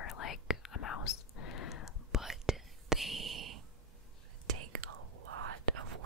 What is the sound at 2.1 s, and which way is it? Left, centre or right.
Whispering, centre.